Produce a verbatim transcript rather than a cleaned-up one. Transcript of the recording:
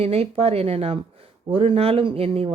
நினைப்பார் என நாம் ஒரு நாளும் எண்ணி.